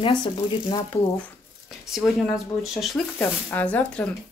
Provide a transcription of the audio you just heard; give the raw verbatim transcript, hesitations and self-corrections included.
Мясо будет на плов. Сегодня у нас будет шашлык там, а завтра